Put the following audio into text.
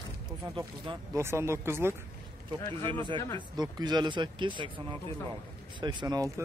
99'dan 99'luk 958 958 86 56. 86.